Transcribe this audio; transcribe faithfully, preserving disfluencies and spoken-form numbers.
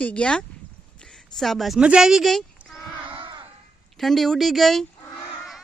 ગયા. શાબાશ, મજા આવી ગઈ? ઠંડી ઉડી ગઈ?